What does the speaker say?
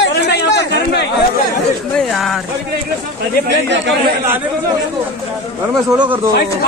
करण भाई यार, मैं सोलो कर दो।